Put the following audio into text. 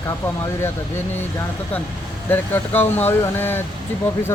કાપવામાં આવી રહ્યા હતા, જેની જાણ થતાં ડાયરેક્ટ અટકાવવામાં આવ્યું અને ચીફ ઓફિસર.